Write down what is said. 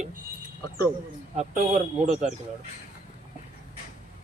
October 3వ తారీఖు నాడు.